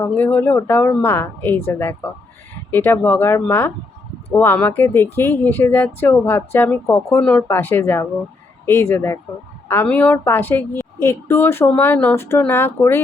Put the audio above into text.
সঙ্গে হলে ওটা ওর মা। এই যে দেখো, এটা বগার মা। ও আমাকে দেখেই হেসে যাচ্ছে, ও ভাবছে আমি কখন ওর পাশে যাব। এই যে দেখো, আমি ওর পাশে গিয়ে একটুও সময় নষ্ট না করেই।